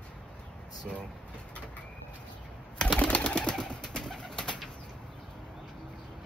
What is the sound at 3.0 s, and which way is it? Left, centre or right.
Pigeon, left.